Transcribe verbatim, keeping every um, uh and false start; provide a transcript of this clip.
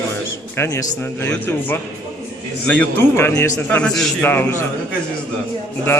Конечно, для Ютуба. Для Ютуба? Да Конечно, там зачем? Не Звезда уже. Надо. Какая звезда? Да.